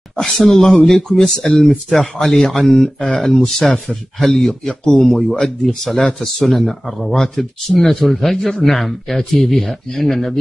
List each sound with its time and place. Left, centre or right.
0.2 s speech: centre
4.8 s speech: centre
6.2 s speech: centre